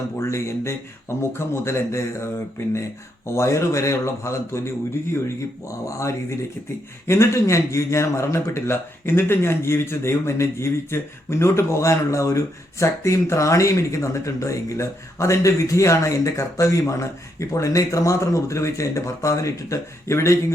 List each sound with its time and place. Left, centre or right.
0.2 s a man's voice: left